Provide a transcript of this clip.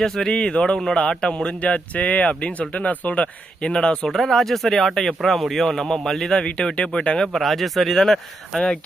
ராஜேஸ்வரி இதோட உன்னோட ஆட்டம் முடிஞ்சாச்சே அப்படின்னு சொல்லிட்டு நான் சொல்கிறேன். என்னடா சொல்கிறேன், ராஜேஸ்வரி ஆட்டம் எப்படா முடியும்? நம்ம மல்லி தான் வீட்டை விட்டே போயிட்டாங்க, இப்போ ராஜேஸ்வரி தானே அங்கே.